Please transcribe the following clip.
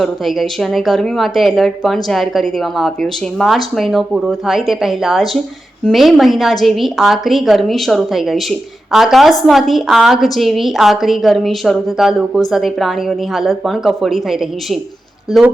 શરૂ થઈ ગઈ છે અને ગરમી માટે એલર્ટ પણ જાહેર કરી દેવામાં આવ્યું છે. માર્ચ મહિનો પૂરો થાય તે પહેલાં જ મે મહિના જેવી આકરી ગરમી શરૂ થઈ ગઈ છે. આકાશમાંથી આગ જેવી આકરી ગરમી શરૂ થતાં લોકો સાથે પ્રાણીઓની હાલત પણ કફોડી થઈ રહી છે. લોકો.